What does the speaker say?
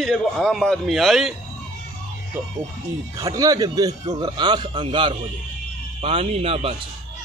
एगो आम आदमी आई तो ई घटना के देख के ओकर आंख अंगार हो जाए, पानी ना बाचे।